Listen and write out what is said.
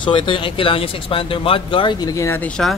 So ito yung kailangan nyo sa Xpander mudguard. Ilagay natin siya.